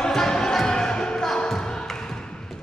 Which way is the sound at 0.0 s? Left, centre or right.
Centre.